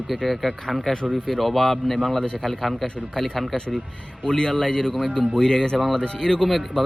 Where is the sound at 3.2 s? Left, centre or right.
Left.